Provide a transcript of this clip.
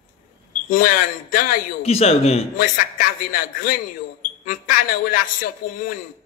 M wè anndan yo. Kisa yo genyen? M wè sa k kave nan grenn yo. M pa nan relasyon pou moun.